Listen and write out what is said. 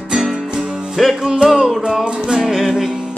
Take a load off, Fanny.